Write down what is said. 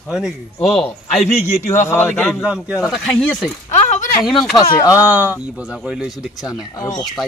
হয় নেকি? অ, আহিবি গিয়েটি হোৱা খাব লাগে। যাম, যাম, কিয়? তাতে খাহী আছে। অ, হ'ব দে। খাহী মাংস আছে। অ, ই বজাৰ কৰি লৈছো, দেখিছা নাই? আৰু বস্তা।